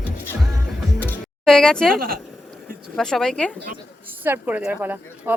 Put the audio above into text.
হয়ে গেছে, বা সবাইকে সার্ভ করে দেওয়ার পালা।